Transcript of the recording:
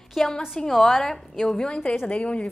Que é uma senhora, eu vi uma entrevista dele onde ele